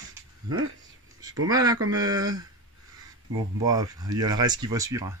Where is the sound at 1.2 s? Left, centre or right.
Right.